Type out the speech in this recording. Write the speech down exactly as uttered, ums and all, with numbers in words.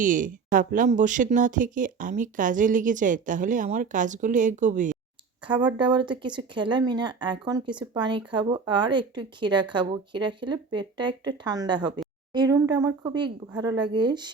ভাবলাম বসে না থেকে আমি কাজে লেগে যাই, তাহলে আমার কাজগুলো এগোবে। খাবার দাবার তো কিছু খেলামই না, এখন কিছু পানি খাবো আর একটু ক্ষীরা খাবো। ক্ষীরা খেলে পেটটা একটু ঠান্ডা হবে। এই রুমটা আমার খুবই ভালো লাগে।